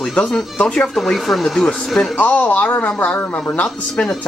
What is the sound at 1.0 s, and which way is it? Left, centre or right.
Speech, centre.